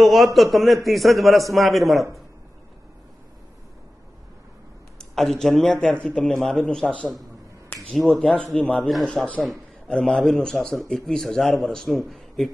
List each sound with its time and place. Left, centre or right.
0.0 s a man's voice: centre
4.9 s a sound: centre
5.6 s a man's voice: centre
7.7 s finger snapping: left
8.2 s a man's voice: centre
12.0 s a sound: centre